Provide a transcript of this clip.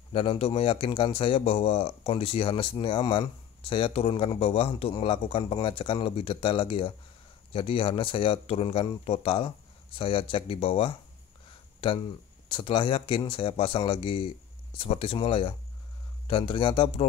Dan untuk meyakinkan saya bahwa kondisi harness ini aman, saya turunkan ke bawah untuk melakukan pengecekan lebih detail lagi ya. Jadi harness saya turunkan total, saya cek di bawah, dan setelah yakin saya pasang lagi seperti semula ya. Dan ternyata